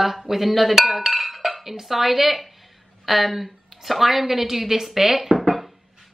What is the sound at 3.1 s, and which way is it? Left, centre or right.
A woman's voice, centre.